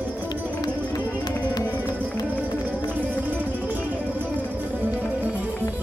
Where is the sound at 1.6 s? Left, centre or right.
Right.